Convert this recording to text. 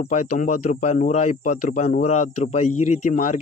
ರೂಪಾಯಿ, 90 ರೂಪಾಯಿ, 120 ರೂಪಾಯಿ, 110 ರೂಪಾಯಿ ಈ ರೀತಿ.